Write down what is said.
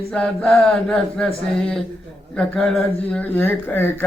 जाणतसे सकळ एक.